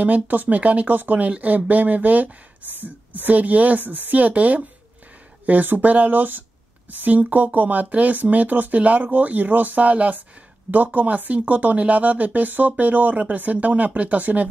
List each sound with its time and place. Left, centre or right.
0.0 s speech: right
2.6 s a sound: right
3.3 s speech: right